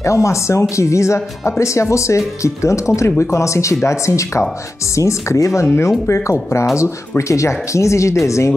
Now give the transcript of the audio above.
É uma ação que visa apreciar você, que tanto contribui com a nossa entidade sindical. Se inscreva, não perca o prazo, porque dia 15 de dezembro